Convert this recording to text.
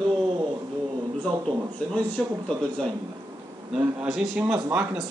Dos autômatos. Não existia computadores ainda, né? A gente tinha umas máquinas.